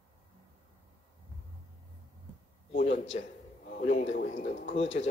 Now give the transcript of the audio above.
5년째 운영되고 있는 그 제자.